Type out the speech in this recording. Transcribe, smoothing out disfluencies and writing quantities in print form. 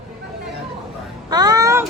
Ah.